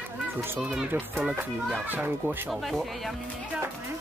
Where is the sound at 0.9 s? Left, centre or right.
Right.